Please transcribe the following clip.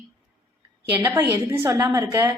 என்னப்பா எதுவுமே சொல்லாம இருக்க?